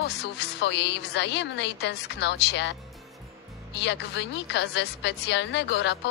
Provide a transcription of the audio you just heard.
Głosu w swojej wzajemnej tęsknocie. Jak wynika ze specjalnego raportu.